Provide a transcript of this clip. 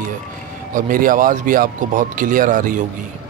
है और मेरी आवाज़ भी आपको बहुत क्लियर आ रही होगी।